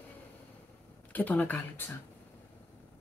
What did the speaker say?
Και το ανακάλυψα.